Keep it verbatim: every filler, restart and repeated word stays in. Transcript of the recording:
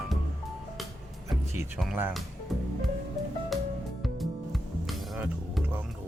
อัดฉีดช่วงล่าง แล้วก็ถูลองถู